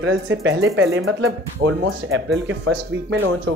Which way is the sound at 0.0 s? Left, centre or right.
Right.